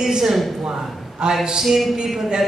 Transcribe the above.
Isn't one. I've seen people that